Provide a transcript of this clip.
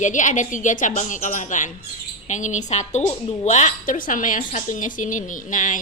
Jadi ada 3 cabangnya kawan. Yang ini 1, 2, terus sama yang satunya sini nih. Nah,